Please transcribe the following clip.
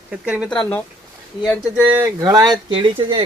शेतकरी मित्रांनो, यांचे जे घळ आहेत केळीचे जे.